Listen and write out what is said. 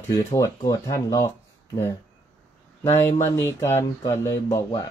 ถือโต้ษโกรธต้านหรอกนะ นายมณีการก็เลยบอกว่า